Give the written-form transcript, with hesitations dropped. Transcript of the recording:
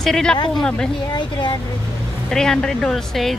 Si Rilakkuma ba? Ay, 300. 300 wholesale.